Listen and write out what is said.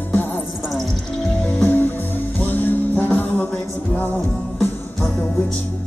One power makes a law under which.